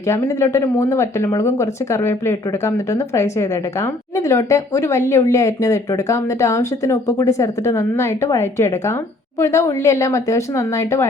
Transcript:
പിന്നെ ഇതിലോട്ടൊരു 3 വറ്റൽമുളകും കുറച്ച് കറിവേപ്പില ഇട്ട് കൊടുക്കാം. എന്നിട്ടൊന്ന് ഫ്രൈ ചെയ്തെടുക്കാം. പിന്നെ ഇതിലോട്ട് ഒരു വലിയ ഉള്ളി അരിഞ്ഞത് ഇട്ട് കൊടുക്കാം. എന്നിട്ട് ആവശ്യത്തിന് ഉപ്പ് കൂടി ചേർത്തിട്ട് നന്നായിട്ട് വഴറ്റിയെടുക്കാം. ഇപ്പോൾ ഇതാ ഉള്ളിയെല്ലാം അത്യാവശ്യം നന്നായിട്ട്